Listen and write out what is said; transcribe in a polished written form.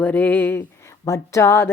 வற்றாத.